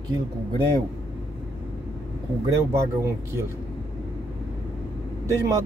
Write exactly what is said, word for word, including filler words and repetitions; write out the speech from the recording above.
Kill cu greu. Cu greu bagă un kill. Deci mă.